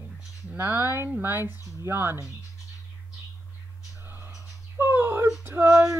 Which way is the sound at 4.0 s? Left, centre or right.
Right.